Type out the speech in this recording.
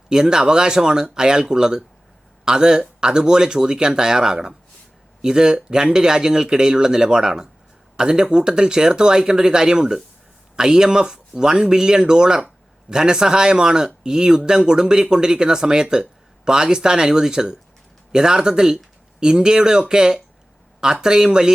എന്ത് അവകാശമാണ് അയാൾക്കുള്ളത്? അത് അതുപോലെ ചോദിക്കാൻ തയ്യാറാകണം. ഇത് രണ്ട് രാജ്യങ്ങൾക്കിടയിലുള്ള നിലപാടാണ്. അതിന്റെ കൂട്ടത്തിൽ ചേർത്ത് വായിക്കേണ്ട ഒരു കാര്യമുണ്ട്. IMF $1 billion ധനസഹായമാണ് ഈ യുദ്ധം കൊടുമ്പിരിക്കൊണ്ടിരിക്കുന്ന സമയത്ത് പാകിസ്ഥാൻ അനുവദിച്ചത്. യഥാർത്ഥത്തിൽ ഇന്ത്യയുടെയൊക്കെ അത്രയും വലിയ